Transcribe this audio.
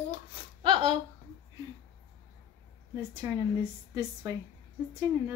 Uh-oh. Let's turn him this way. Let's turn him.